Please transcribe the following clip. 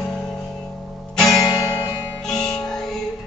Shape.